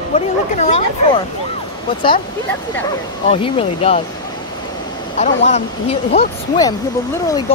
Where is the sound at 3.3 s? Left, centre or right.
Left.